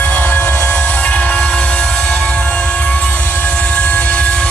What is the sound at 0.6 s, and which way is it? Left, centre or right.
Train, left.